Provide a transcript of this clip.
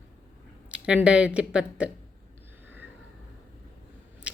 2010.